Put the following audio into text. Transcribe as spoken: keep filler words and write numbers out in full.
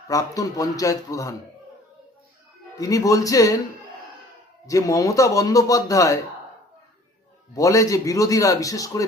প্রাক্তন পঞ্চায়েত প্রধান। তিনি বলছেন যে মমতা বন্দ্যোপাধ্যায় বলে যে বিরোধীরা, বিশেষ করে।